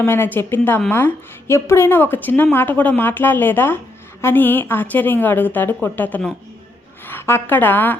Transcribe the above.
ఏమైనా చెప్పిందా అమ్మా? ఎప్పుడైనా ఒక చిన్న మాట కూడా మాట్లాడలేదా అని ఆశ్చర్యంగా అడుగుతాడు కొట్టతను. అక్కడ.